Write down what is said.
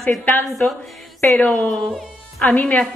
Tanto, pero a mí me hace